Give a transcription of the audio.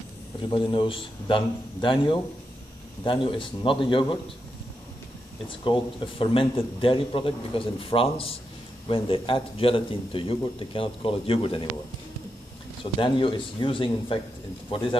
Everybody knows Danio. Danio is not a yogurt. It's called a fermented dairy product because in France, when they add gelatin to yogurt, they cannot call it yogurt anymore. So Danio is using, in fact, for this